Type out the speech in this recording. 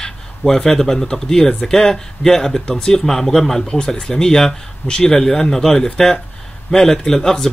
وأفاد بأن تقدير الزكاة جاء بالتنسيق مع مجمع البحوث الإسلامية، مشيرا لأن دار الإفتاء مالت إلى الأخذ.